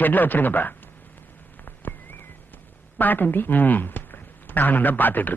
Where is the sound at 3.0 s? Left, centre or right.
Left.